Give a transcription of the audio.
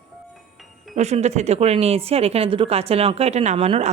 রসুনটা থেতে করে নিয়েছি। আর এখানে দুটো কাঁচা লঙ্কা, এটা নামানোর।